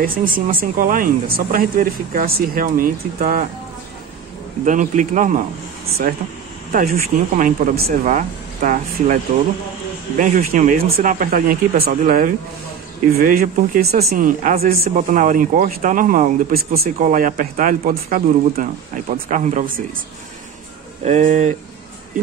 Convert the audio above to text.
Esse em cima sem colar ainda, só pra gente verificar se realmente tá dando um clique normal, certo? Tá justinho, como a gente pode observar, tá filé todo, bem justinho mesmo. Você dá uma apertadinha aqui, pessoal, de leve, e veja, porque isso assim, às vezes você bota na hora encosta, tá normal. Depois que você colar e apertar, ele pode ficar duro o botão, aí pode ficar ruim pra vocês. E